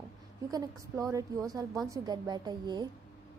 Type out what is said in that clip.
You can explore it yourself once you get better, yeah?